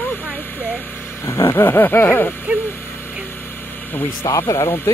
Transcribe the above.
Don't like this. Can we stop it? I don't think.